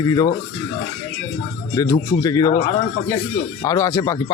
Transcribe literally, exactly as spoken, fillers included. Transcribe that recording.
দিয়ে দেবো, দিয়ে ধূপ ফুপ দেখিয়ে দেবো। আরো অনেক পাখি আছে তো? আরও আছে পাখি।